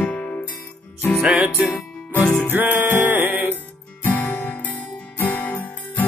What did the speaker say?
She's had too much to drink.